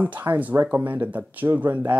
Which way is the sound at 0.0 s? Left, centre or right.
Right.